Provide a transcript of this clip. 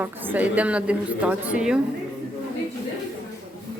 Так, все, йдемо на дегустацію.